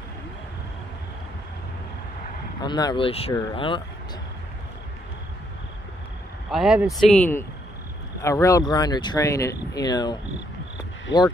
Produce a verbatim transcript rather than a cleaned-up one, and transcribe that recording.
I'm not really sure. I don't. I haven't seen a rail grinder train, you know, work.